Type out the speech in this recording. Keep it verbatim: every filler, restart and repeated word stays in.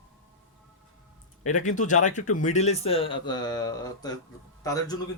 এটা কিন্তু যারা একটু একটু মিডল এজ তাদের জন্য কিন্তু।